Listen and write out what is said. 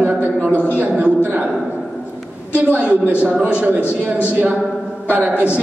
La tecnología es neutral, que no hay un desarrollo de ciencia para que sea